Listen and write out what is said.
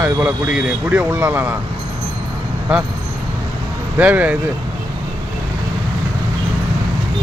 இது போல் குடிக்கிறீங்க, குடிய உள்ளலாம். ஆ, தேவையா இது?